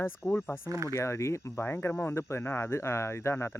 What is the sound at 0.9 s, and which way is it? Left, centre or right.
Speech, left.